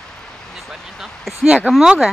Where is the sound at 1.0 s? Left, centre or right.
Centre.